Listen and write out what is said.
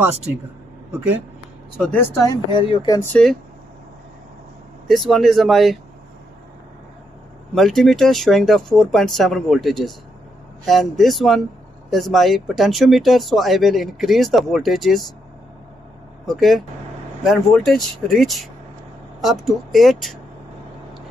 Fasting. Okay, so this time here you can see this one is my multimeter showing the 4.7 voltages, and this one is my potentiometer. So I will increase the voltages. Okay, when voltage reach up to 8.